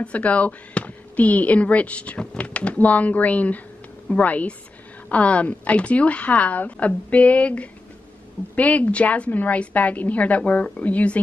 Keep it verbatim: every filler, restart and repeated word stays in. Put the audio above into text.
Ago, the enriched long grain rice. Um, I do have a big, big jasmine rice bag in here that we're using.